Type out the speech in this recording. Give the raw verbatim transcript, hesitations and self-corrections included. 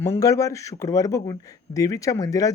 मंगळवार, शुक्रवार बघून देवीच्या मंदिरात.